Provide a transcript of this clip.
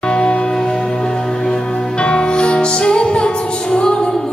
J'ai pas toujours les